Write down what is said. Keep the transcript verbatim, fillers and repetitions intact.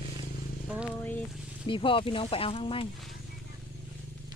โอ้ย มีพ่อพี่น้องไปเอาห้างไม้